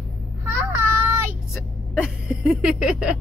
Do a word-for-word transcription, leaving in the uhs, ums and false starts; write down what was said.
Hi.